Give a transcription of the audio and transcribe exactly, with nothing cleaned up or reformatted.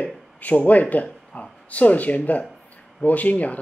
所谓的啊涉嫌的罗兴亚的。